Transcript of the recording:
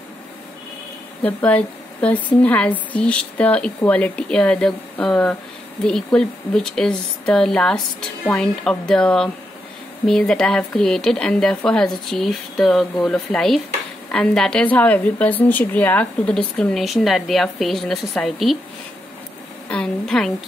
The person has reached the equality, the equal, which is the last point of the maze that I have created, and therefore has achieved the goal of life. And that is how every person should react to the discrimination that they have faced in the society. And thank you.